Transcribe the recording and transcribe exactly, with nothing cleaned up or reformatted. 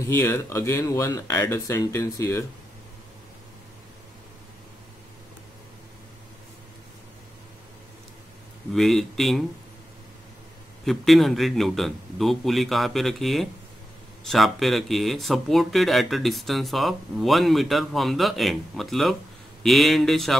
Here again one add a sentence here, weighting fifteen hundred newton. दो पुली कहाँ पे रखी है? शाफ्ट पे रखी है। Supported at a distance of one metre from the end, मतलब ये एंड है शाफ्ट।